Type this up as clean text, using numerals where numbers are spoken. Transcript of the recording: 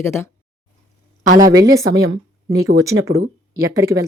కదా. అలా వెళ్లే సమయం నీకు వచ్చినప్పుడు ఎక్కడికి వెళ్తావు?